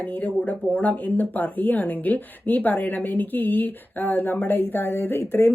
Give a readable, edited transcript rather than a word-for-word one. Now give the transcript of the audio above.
അനീരെ കൂടെ പോകണം എന്ന് പറയുകയാണെങ്കിൽ നീ പറയണം, എനിക്ക് ഈ നമ്മുടെ അതായത് ഇത്രയും.